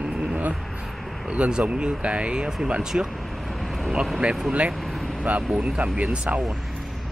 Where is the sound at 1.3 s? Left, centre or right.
Centre.